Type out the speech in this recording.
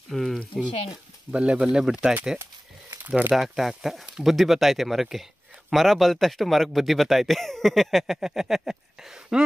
ಹಿಂಗೆ ಬಲ್ಲೆ ಬಲ್ಲೆ ಬಿಡ್ತೈತೆ. ದೊಡ್ಡದಾಗ್ತಾ ಆಗ್ತಾ ಬುದ್ಧಿ ಬತ್ತೈತೆ ಮರಕ್ಕೆ. ಮರ ಬಲ್ತಷ್ಟು ಮರಕ್ಕೆ ಬುದ್ಧಿ ಬತ್ತೈತೆ.